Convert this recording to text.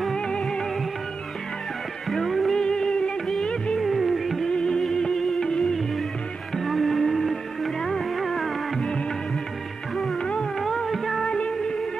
है। रोने लगी जिंदगी, गम मुस्कुराया है। हो जालिम।